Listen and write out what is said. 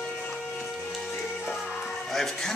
I've kind